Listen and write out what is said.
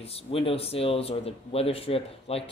Window sills or the weatherstrip like